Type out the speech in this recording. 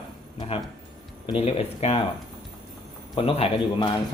นะครับ ตัวนี้เรียก S9 คนต้องขายกันอยู่ประมาณ